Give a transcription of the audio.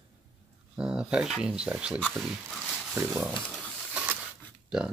Packaging is actually pretty well done.